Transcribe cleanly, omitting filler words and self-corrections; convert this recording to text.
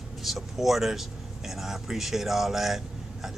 supporters, and I appreciate all that. I